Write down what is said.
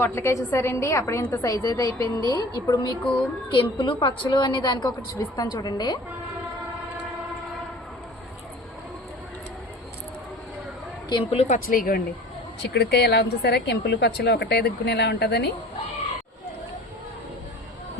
పొట్లకాయ చూసారండి, అప్పుడే ఇంత సైజ్ అయితే అయిపోయింది. ఇప్పుడు మీకు కెంపులు పచ్చలు అనే దానికి ఒకటి చూపిస్తాను చూడండి. కెంపులు పచ్చలు ఇగోండి. చిక్కుడుకాయ ఎలా ఉంది చూసారా, కెంపులు పచ్చలు ఒకటే దిక్కున ఎలా ఉంటుందని.